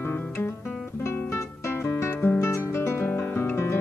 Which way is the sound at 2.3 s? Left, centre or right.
Left.